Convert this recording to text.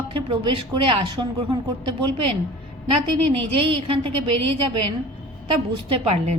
প্রবেশ করে আসন গ্রহণ করতে বলবেন, না তিনি নিজেই এখান থেকে বেরিয়ে যাবেন তা বুঝতে পারলেন।